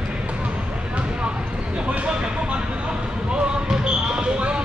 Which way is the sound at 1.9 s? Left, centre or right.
Right.